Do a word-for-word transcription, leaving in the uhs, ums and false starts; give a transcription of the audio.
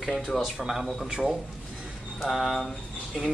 Came to us from animal control. Um, in.